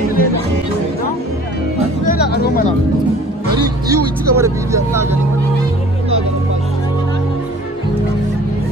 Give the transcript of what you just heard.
Ba ni da aro mana. Bari yi ci gaba da bidiyon, ina ganin.